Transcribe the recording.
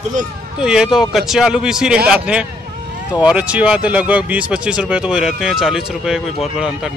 तो ये तो कच्चे आलू भी इसी रेट आते हैं, तो और अच्छी बात है। लगभग 20-25 रुपए तो वो रहते हैं, 40 रुपए कोई बहुत बड़ा अंतर।